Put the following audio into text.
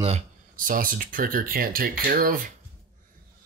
The sausage pricker can't take care of.